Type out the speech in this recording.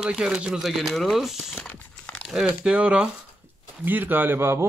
Sıradaki aracımıza geliyoruz. Evet, Deora 1 galiba bu.